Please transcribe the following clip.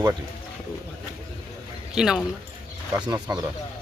বাটি। কি নাম আপনার? কাশীনাথ সাঁতরা।